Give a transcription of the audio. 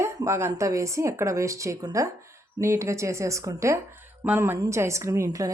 బాగా అంతా వేసి ఎక్కడ వేస్ట్ చేయకుండా నీట్గా చేసేసుకుంటే మనం మంచి ఐస్ క్రీమ్ ఇంట్లోనే.